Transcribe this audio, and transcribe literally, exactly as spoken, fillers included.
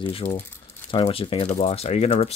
Usual. Tell me what you think of the box. Are you gonna rip